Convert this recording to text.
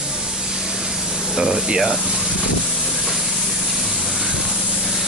Yeah.